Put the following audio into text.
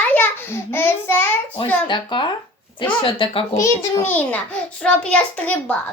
Мгм. Це Ось така. Це що така кофточка? Підміна, щоб я стрибав.